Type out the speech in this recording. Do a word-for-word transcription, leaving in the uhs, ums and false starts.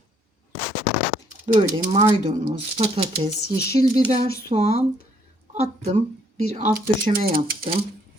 Böyle maydanoz, patates, yeşil biber, soğan attım. Bir alt döşeme yaptım.